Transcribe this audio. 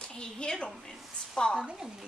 He hit them in the spot. I think I need.